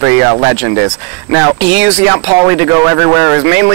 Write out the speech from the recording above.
The legend is. Now, he used the Aunt Polly to go everywhere. It was mainly